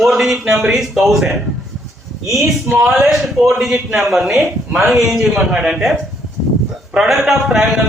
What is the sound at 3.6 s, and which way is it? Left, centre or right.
A man's voice, centre.